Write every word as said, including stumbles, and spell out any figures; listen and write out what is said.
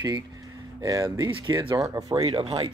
Sheet, and these kids aren't afraid of heights.